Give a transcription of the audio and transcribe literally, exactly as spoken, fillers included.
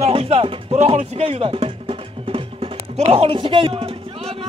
হইছা তোরা হল শিখাই তোরা হল শিখাই।